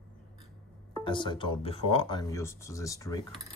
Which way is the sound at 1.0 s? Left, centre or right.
Centre.